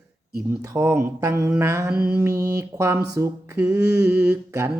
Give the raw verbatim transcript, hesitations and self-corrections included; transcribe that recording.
อิ่มท้องตั้งนานมีความสุขคือกัน